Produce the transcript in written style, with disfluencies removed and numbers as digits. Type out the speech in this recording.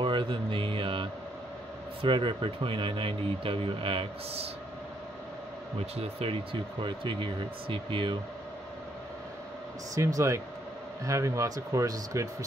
Than the Threadripper 2990WX, which is a 32-core 3 GHz CPU. Seems like having lots of cores is good for